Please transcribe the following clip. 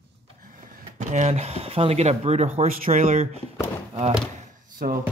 And finally get a Bruder horse trailer. So.